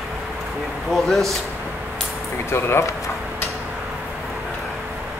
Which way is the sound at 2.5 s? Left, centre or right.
Left.